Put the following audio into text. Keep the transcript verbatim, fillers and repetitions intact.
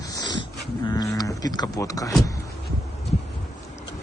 М, Підкапотка.